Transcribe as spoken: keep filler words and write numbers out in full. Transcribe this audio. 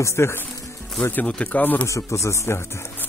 Встиг витягнути камеру, щоб то засняти.